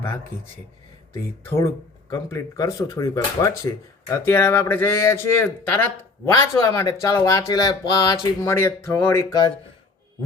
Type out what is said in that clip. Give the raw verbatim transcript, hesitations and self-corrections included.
બાકી છે, તો એ થોડુંક કમ્પ્લીટ કરશું થોડીક વાર પછી. અત્યારે હવે આપણે જઈએ છીએ તરત વાંચવા માટે. ચાલો, વાંચી લે, પાછી મળીએ થોડીક જ.